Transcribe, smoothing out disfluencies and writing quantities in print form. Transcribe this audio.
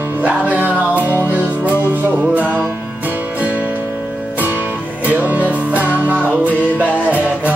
'Cause I've been on this road so long. Help me find my way back.